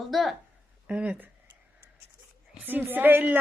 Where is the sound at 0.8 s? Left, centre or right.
Right.